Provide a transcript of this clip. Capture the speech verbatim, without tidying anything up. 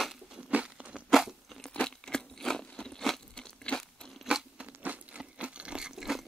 (no speech)